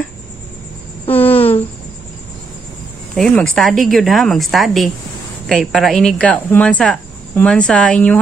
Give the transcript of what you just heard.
Ayun, mag-study gyud ha, mag-study. Kay para inig ka human sa inyo.